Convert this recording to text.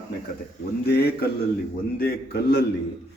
ಕತೆ. ಒಂದೇ ಕಲ್ಲಲ್ಲಿ.